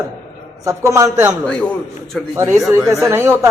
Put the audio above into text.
सबको मानते हैं हम लोग, नहीं, वो छोड़ दीजिए। और इस तरीके से नहीं होता।